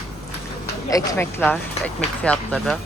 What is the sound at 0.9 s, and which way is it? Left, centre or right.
Speech, centre.